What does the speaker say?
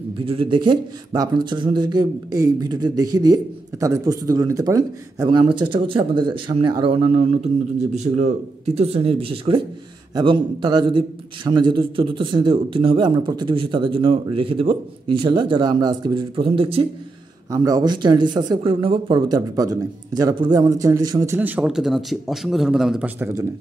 ভিডিওটি দেখে বা আপনাদের ছোটো ছোটদেরকে এই ভিডিওটি দেখিয়ে দিয়ে তাদের প্রস্তুতিগুলো নিতে পারেন। এবং আমরা চেষ্টা করছি আপনাদের সামনে আরও অন্যান্য নতুন নতুন যে বিষয়গুলো তৃতীয় শ্রেণীর বিশেষ করে, এবং তারা যদি সামনে যেহেতু চতুর্থ শ্রেণীতে উত্তীর্ণ হবে, আমরা প্রত্যেকটি বিষয় তাদের জন্য রেখে দেবো ইনশাল্লাহ। যারা আমরা আজকে ভিডিওটি প্রথম দেখছি, আমরা অবশ্যই চ্যানেলটি সাবস্ক্রাইব করে নেব পরবর্তী আপডেট পাওয়ার জন্য। যারা পূর্বে আমাদের চ্যানেলটির সঙ্গে ছিলেন সকলকে জানাচ্ছি অসংখ্য ধন্যবাদ আমাদের পাশে থাকার জন্য।